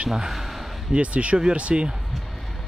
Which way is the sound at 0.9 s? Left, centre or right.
Right.